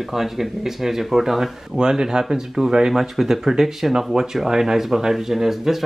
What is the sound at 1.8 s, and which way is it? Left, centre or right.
Speech, centre.